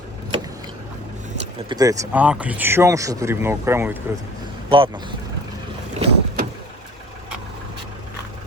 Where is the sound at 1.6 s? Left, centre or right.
Centre.